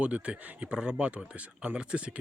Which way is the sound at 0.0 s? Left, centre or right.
Right.